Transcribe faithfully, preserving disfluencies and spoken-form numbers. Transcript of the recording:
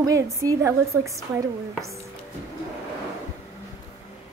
In, see, that looks like spider webs.